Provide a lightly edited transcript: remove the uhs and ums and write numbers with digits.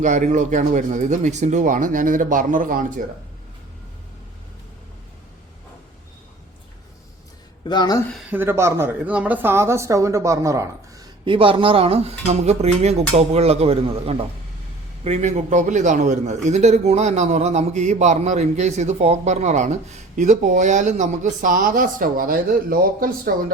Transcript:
കാര്യങ്ങളൊക്കെയാണ് വരുന്നത്. ഇത് മിക്സിംഗ് ട്യൂബാണ്. ഞാനിതിന്റെ ബർണർ കാണിച്ചു തരാം. ഇതാണ് ഇതിന്റെ ബർണർ. ഇത് നമ്മുടെ സാധാ സ്റ്റൗവിന്റെ ബർണറാണ്. ഈ ബർണറാണ് നമുക്ക് പ്രീമിയം കുക്ക് ടോപ്പുകളിലൊക്കെ വരുന്നത്. കണ്ടോ, പ്രീമിയം കുക്ക് ടോപ്പിൽ ഇതാണ് വരുന്നത്. ഇതിന്റെ ഒരു ഗുണം എന്നാന്ന് പറഞ്ഞാൽ നമുക്ക് ഈ burner in case ഇത് ഫോക്ക് ബർണറാണ്, ഇത് പോയാലും നമുക്ക് സാധാ സ്റ്റൗ, അതായത് ലോക്കൽ സ്റ്റൗവിന്റെ